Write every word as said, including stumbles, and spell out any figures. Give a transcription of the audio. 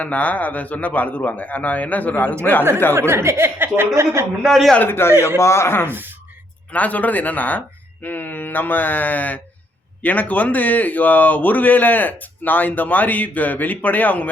என்னன்னா, அதை சொன்னப்ப அழுதுருவாங்க. நான் என்ன சொல்றேன், அதுக்கு முன்னாடி அழுதுட்டாங்க போல. சொல்றதுக்கு முன்னாடியே அழுதுட்டாங்க அம்மா. நான் சொல்றது என்னன்னா, ம், நம்ம எனக்கு வந்து அ, ஒருவேளை நான் இந்த மாதிரி வெ- வெளிப்படையா அவங்க.